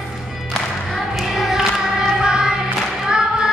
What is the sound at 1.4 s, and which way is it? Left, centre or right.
Choir, centre.